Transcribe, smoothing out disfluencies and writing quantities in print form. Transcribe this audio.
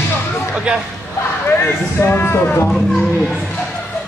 Okay. This song's called Dawn of New Age.